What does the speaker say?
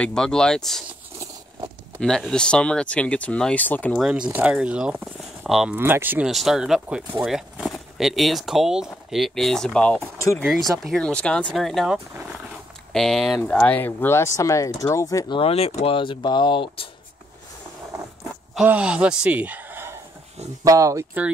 Big Buglights. And this summer it's going to get some nice looking rims and tires though. I'm actually going to start it up quick for you. It is cold. It is about 2 degrees up here in Wisconsin right now. And last time I drove it and run it was about, let's see, about 30.